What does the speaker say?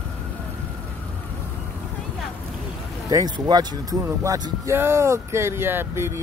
Thanks for watching and tuning and watching. Yo, KDI Media.